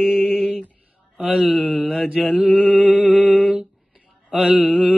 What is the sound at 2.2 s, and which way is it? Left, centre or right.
Mantra, right.